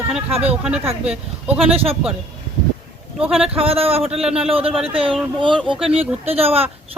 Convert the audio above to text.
ওখানে খাবে, ওখানে থাকবে, ওখানে সব করে, ওখানে খাওয়া দাওয়া হোটেলে, নাহলে ওদের বাড়িতে ওকে নিয়ে ঘুরতে যাওয়া।